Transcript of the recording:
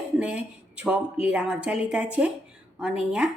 ને 6 લીલા મરચાં લીધા છે અને અહીંયા.